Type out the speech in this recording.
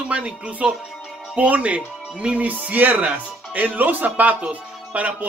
Man incluso pone mini sierras en los zapatos para poder